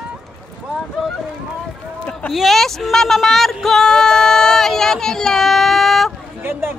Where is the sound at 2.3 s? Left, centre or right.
Centre.